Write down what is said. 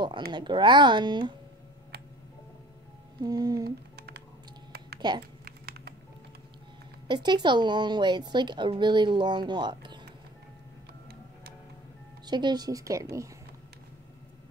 On the ground. Okay. This takes a long way. It's like a really long walk. Sugar, she scared me.